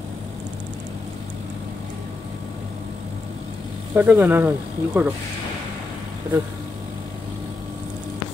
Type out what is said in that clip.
把这个拿上去，一块儿找。把这个。